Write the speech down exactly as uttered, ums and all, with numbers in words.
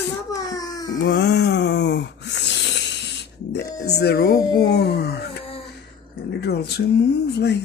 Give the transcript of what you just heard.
Wow, that's the robot, and it also moves like.